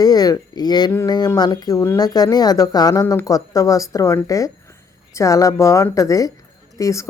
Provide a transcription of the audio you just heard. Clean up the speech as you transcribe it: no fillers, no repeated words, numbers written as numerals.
ఎన్ని మనకి ఉన్నా కానీ అదొక ఆనందం. కొత్త వస్త్రం అంటే చాలా బాగుంటుంది. తీసుకో.